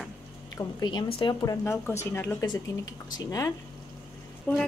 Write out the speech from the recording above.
Como que ya me estoy apurando a cocinar lo que se tiene que cocinar. Por